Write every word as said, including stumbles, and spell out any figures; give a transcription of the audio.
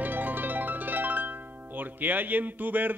Porque hay en tu verde.